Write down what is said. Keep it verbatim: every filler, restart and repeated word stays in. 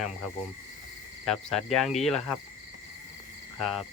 ามครับผม จับสัตว์อย่างดีแล้วครับ ครับ